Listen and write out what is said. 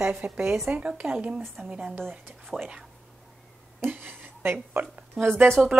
FPS. Creo que alguien me está mirando de allá afuera. No importa. No es de esos